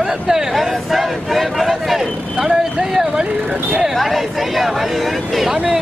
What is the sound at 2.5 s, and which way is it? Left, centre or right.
Vehicle, centre.